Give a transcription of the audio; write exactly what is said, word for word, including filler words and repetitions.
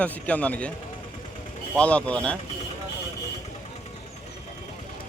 సిక్కాం దానికి పాలు తాగుతుందనే.